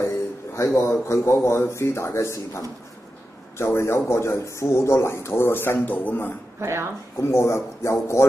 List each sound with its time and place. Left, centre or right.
0.0 s a man's voice: left
6.6 s speech: right
7.2 s speech: left